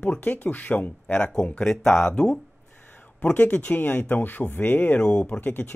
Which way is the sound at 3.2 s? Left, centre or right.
Left.